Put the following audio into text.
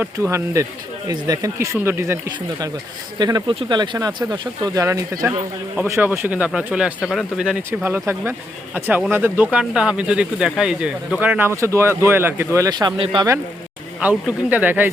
200। এই যে দেখেন কি সুন্দর ডিজাইন, কি সুন্দর কারুকাজ। তো এখানে প্রচুর কালেকশন আছে দর্শক, তো যারা নিতে চান অবশ্যই অবশ্যই কিন্তু আপনারা চলে আসতে পারেন। তো বিদায় নিচ্ছি, ভালো থাকবেন। আচ্ছা, ওনাদের দোকানটা আমি যদি একটু দেখাই, এই যে দোকানের নাম হচ্ছে দোয়েল আর কি, দোয়েলের সামনেই পাবেন। আউটলুকিংটা দেখাই।